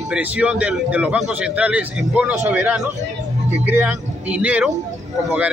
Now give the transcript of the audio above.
Impresión de los bancos centrales en bonos soberanos que crean dinero como